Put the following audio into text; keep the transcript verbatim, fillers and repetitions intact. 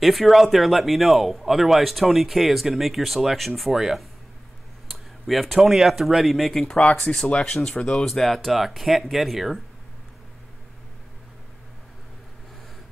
If you're out there, let me know. Otherwise, Tony K is gonna make your selection for you. We have Tony at the ready making proxy selections for those that, uh, can't get here.